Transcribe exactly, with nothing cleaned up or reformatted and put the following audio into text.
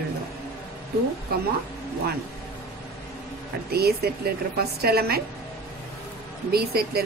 எழுதுறோம். Two comma one. அடுத்து ஏ settle இருக்கிற first element, B settle.